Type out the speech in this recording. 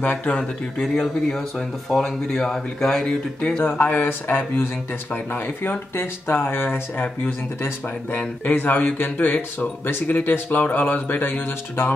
Back to another tutorial video. So in the following video, I will guide you to test the iOS app using TestFlight. Now if you want to test the iOS app using the TestFlight, then here's how you can do it. So basically, TestFlight allows beta users to download